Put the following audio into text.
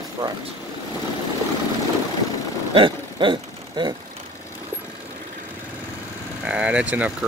Front. That's enough.